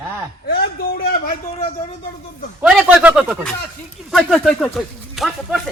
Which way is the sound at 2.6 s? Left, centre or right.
Centre.